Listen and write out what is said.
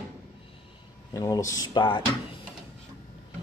And a little spot.